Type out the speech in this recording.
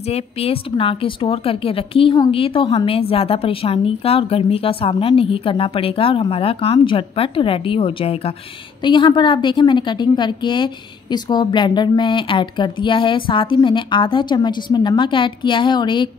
Paste बना के store करके रखी होंगी तो हमें ज़्यादा परेशानी का और गर्मी का सामना नहीं करना पड़ेगा और हमारा काम झटपट रेडी हो जाएगा। तो यहाँ पर आप देखें मैंने कटिंग करके इसको ब्लेंडर में ऐड कर दिया है। साथ ही मैंने आधा चम्मच इसमें नमक ऐड किया है और एक